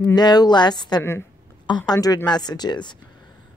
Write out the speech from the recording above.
No less than 100 messages.